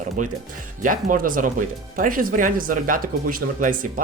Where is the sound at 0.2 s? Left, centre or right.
Right.